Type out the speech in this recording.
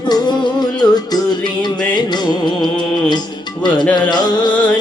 పూలు తురిమెను వనరాణి.